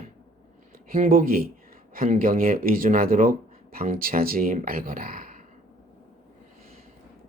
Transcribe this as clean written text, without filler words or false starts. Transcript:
행복이 환경에 의존하도록 방치하지 말거라.